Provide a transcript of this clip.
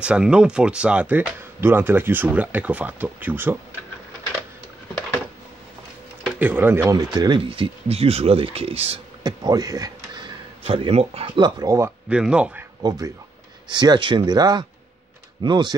Non forzate durante la chiusura. Ecco fatto, chiuso. E ora andiamo a mettere le viti di chiusura del case e poi faremo la prova del 9, ovvero si accenderà, non si.